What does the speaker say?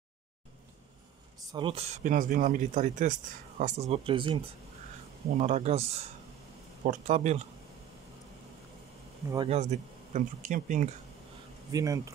Salut, bine ați venit la Military Test. Astăzi vă prezint un aragaz portabil, un aragaz pentru camping. Vine într-un